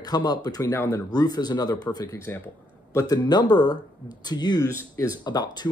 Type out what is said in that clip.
Come up between now and then. Roof is another perfect example. But the number to use is about